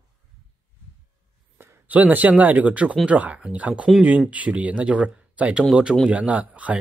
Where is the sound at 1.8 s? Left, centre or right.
Right.